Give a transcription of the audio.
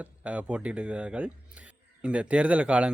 போட்டியிடுகிறார்கள். இந்த தேர்தல் காலங்கள்.